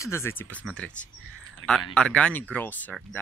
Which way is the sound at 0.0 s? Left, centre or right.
Centre.